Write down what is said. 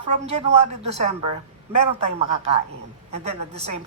From January to December, meron tayong makakain. And then at the same